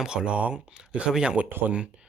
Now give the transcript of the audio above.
ขอร้อง หรือเขาพยายามอดทน